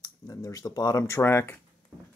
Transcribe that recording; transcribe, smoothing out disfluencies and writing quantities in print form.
And then there's the bottom track.